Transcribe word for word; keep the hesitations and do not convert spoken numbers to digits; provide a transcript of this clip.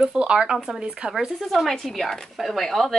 Beautiful art on some of these covers. This is on my T B R, by the way. All this.